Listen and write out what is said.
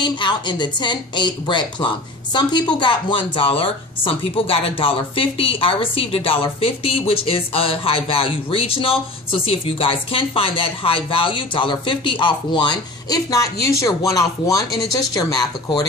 Came out in the 10-8 RedPlum. Some people got $1, some people got $1.50. I received $1.50, which is a high value regional. So see if you guys can find that high value, $1.50 off one. If not, use your one off one and adjust your math accordingly.